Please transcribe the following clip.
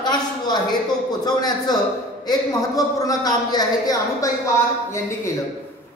प्रकाश जो आहे तो पोचवण्याचं एक महत्त्वपूर्ण काम जे आहे ते अनुताई वाघ यांनी केलं.